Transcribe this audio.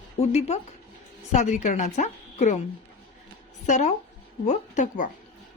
उद्दीपक सादरीकरणाचा क्रम, सराव व थकवा.